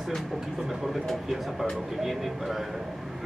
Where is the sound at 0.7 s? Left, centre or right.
Centre.